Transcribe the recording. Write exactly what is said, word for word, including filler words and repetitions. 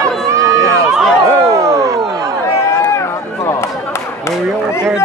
Yeah. Oh! Not the ball. Well, we almost heard.